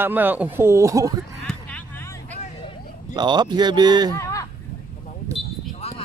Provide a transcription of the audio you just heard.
มาโอ้โห ต่อครับ TKB.